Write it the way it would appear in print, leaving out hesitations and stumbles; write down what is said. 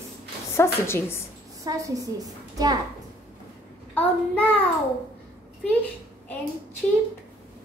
Sausages. Sausages. That. Oh no! Fish and chip.